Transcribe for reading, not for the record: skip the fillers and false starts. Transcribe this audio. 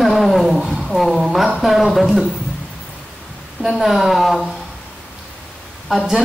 ನಾನು ಮಾತನಾಡೋ ಬದಲು ನನ್ನ ಆ.